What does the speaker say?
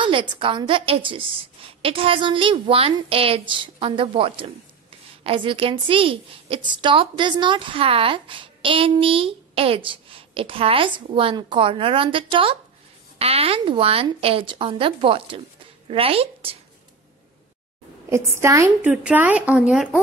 Let's count the edges. It has only one edge on the bottom. As you can see, its top does not have any edge. It has one corner on the top and one edge on the bottom, right? It's time to try on your own.